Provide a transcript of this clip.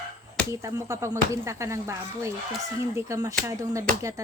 Kita mo kapag magbenta ka ng baboy kasi hindi ka masyadong nabigatan.